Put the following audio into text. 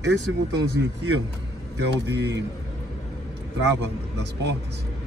Esse botãozinho aqui, ó, que é o de trava das portas.